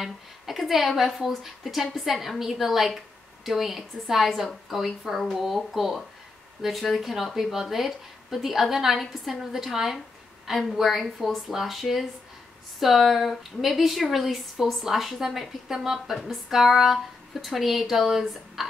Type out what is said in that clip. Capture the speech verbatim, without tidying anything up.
I could say I wear false, the ten percent I'm either like doing exercise or going for a walk or literally cannot be bothered. But the other ninety percent of the time, I'm wearing false lashes. So maybe she released false lashes, I might pick them up. But mascara for twenty-eight dollars,